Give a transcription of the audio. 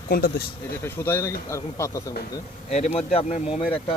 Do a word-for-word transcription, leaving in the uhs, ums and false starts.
কোনটা দেশ? এটা একটা সুতাই নাকি আর কোন পাত আছে এর মধ্যে? এর মধ্যে আপনার মোমের একটা।